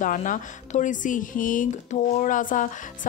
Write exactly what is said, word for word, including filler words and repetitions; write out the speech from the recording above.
दाना, थोड़ी सी हींग, थोड़ा सा।